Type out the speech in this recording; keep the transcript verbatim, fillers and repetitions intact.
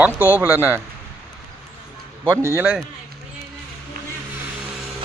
องตัวพุ่นแล้วน่ะ บ่หนีเลย